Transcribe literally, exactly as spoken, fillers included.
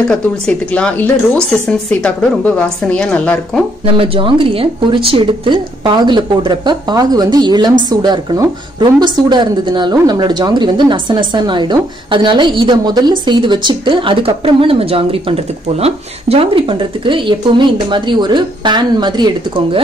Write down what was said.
தூள் சேர்த்துக்கலாம், இல்ல ரோஸ் எசன்ஸ் சேர்த்தா கூட ரொம்ப வாசனையா நல்லா இருக்கும். நம்ம ஜாங்கிரிய பொரிச்சு எடுத்து பாகுல போடுறப்ப பாகு வந்து இளம் சூடா இருக்கணும். ரொம்ப சூடா இருந்ததுனாலும் நம்மளோட ஜாங்கிரி வந்து நச நசன்னு ஆயிடும். அதனால இதை முதல்ல செய்து வச்சுட்டு அதுக்கப்புறமா நம்ம ஜாங்கிரி பண்றதுக்கு போலாம். ஜாங்கிரி பண்றதுக்கு எப்பவுமே இந்த மாதிரி ஒரு பேன் மாதிரி எடுத்துக்கோங்க.